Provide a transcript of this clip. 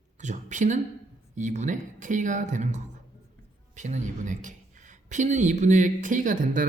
그죠? P는 2분의 K가 되는 거고. P는 2분의 K. P는 2분의 K가 된다는.